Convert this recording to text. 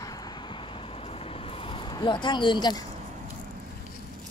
เลาะทางอื่นกัน